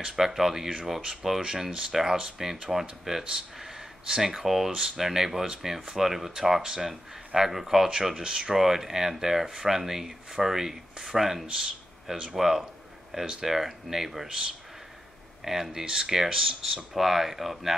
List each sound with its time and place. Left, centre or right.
0.0 s speech: centre
15.4 s speech: centre